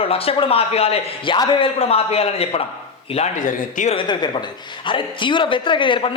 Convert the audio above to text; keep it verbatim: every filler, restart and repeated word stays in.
లక్ష కూడా మాఫీ కాలే, యాభై వేలు కూడా మాఫీ కావాలని చెప్పడం ఇలాంటివి జరిగింది. తీవ్ర వ్యతిరేకత ఏర్పడింది. అరే తీవ్ర వ్యతిరేకత ఏర్పడిన.